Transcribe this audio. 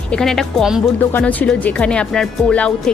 এখানে একটা কম্বোর দোকানও ছিল, যেখানে আপনার পোলাও থেকে।